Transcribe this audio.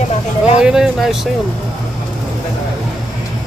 Oo, yun na yun. Ayos na yun.